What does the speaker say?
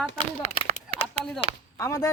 হাততালি দাও, হাততালি দাও। আমাদের।